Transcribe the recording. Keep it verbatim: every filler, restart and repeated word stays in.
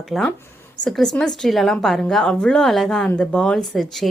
பார்க்கலாம். So Christmas ட்ரீலலாம் பாருங்கள், அவ்வளோ அழகாக அந்த பால்ஸ் வச்சு.